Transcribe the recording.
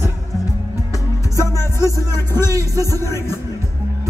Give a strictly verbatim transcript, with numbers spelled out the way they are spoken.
Soundmans, listen lyrics, please, listen lyrics.